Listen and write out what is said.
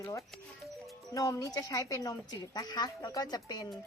รส นมนี้จะใช้เป็นนมจืดนะคะ แล้วก็จะเป็น